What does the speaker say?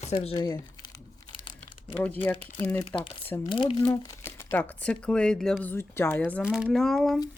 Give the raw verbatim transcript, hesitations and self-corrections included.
Це вже вроді як і не так це модно. Так, це клей для взуття я замовляла.